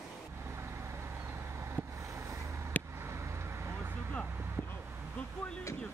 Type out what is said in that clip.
Вот сюда. В какой линии?